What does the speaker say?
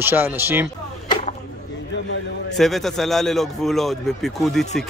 אנשים. צוות הצלה ללא גבולות בפיקוד איציק.